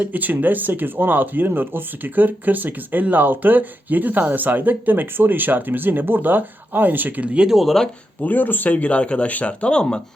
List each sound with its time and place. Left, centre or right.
0.0 s speech: right
7.5 s speech: centre
8.2 s speech: left